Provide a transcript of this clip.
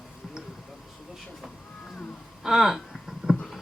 ಹಾಂ.